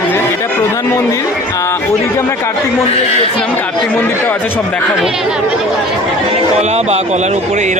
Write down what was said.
এটা প্রধান মন্দির। ওদিকে আমরা কার্তিক মন্দিরে গিয়েছিলাম, কার্তিক মন্দিরটাও আছে, সব দেখাবো। এখানে কলা বা কলার উপরে।